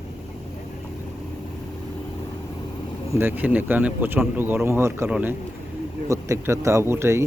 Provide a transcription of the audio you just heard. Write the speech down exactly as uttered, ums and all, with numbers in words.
দেখেন, এখানে প্রচণ্ড গরম হওয়ার কারণে প্রত্যেকটা তাঁবুটাই।